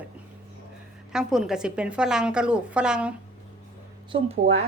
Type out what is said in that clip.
ทางพุ่นก็สิเป็นฝรั่งกับลูกฝรั่ง ซุ่มผัว